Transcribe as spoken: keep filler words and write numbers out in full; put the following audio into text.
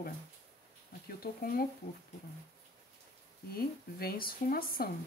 Aqui eu tô com o púrpura. E vem esfumaçando.